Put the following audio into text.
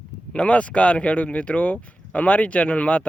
નમસ્કાર ખેડૂત મિત્રો, અમારી ચેનલમાં.